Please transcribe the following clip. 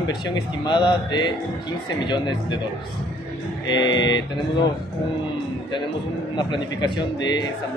Inversión estimada de 15 millones de dólares. Tenemos una planificación de ensamblar.